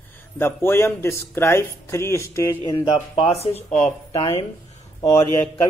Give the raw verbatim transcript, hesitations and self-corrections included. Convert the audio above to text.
The poem describes three stage in the passage of time. और यह कवि।